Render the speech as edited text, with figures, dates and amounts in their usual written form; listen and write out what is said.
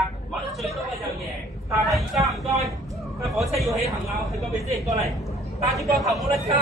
玩得最多嘅就贏。但係而家唔該，個火車要起行啦，去嗰邊先過嚟，帶住膊頭冇得卡。